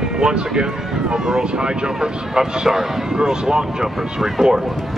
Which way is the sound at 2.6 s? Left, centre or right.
Centre.